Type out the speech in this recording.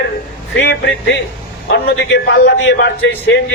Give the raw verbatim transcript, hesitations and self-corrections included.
ফি বৃদ্ধি, অন্যদিকে পাল্লা দিয়ে বাড়ছে সিএনজি।